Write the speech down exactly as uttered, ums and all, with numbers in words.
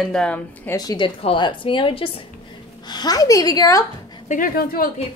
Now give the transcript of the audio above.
And um, as she did call out to me, I would just, hi, baby girl. Look at her going through all the papers.